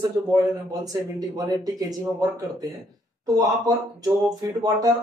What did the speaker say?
जो बॉयलर है 170 180 kg में वर्क करते हैं, तो वहां पर जो फीड वाटर।